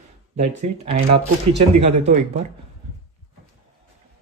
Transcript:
That's it. And आपको kitchen दिखा देता हूँ एक बार।